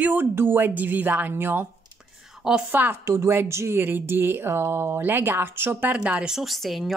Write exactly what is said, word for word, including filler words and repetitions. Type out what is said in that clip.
Più due di vivagno. Ho fatto due giri di uh, legaccio per dare sostegno.